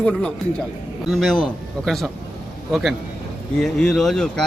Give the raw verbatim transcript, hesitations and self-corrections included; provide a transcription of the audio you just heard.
అనుకుంటున్నాం. మేము ఒక నిమిషం, ఓకే అండి. ఈ ఈరోజు.